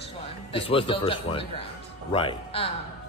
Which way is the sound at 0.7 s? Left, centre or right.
Centre.